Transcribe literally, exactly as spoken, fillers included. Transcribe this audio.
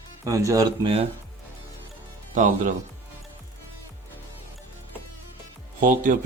Önce arıtmaya daldıralım. Hold.